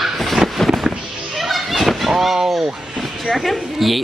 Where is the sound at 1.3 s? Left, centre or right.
Centre.